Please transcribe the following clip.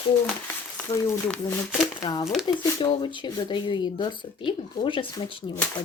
Свою улюблену приправу 10 овочів, додаю її до супів, дуже смачні виходять.